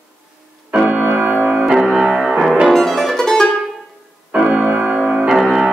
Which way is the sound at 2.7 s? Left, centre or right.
Centre.